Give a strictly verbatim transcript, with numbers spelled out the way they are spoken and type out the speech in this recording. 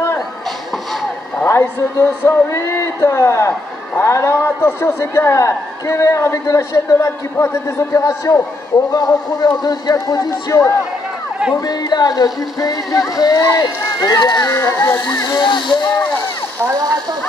Race deux cent huit. Alors attention, c'est bien Kéver avec de la chaîne de l'âne qui prend la tête des opérations. On va retrouver en deuxième position Gobé Ilan du pays de Vitré. Et derrière, il y a du bleu, du vert. Alors attention.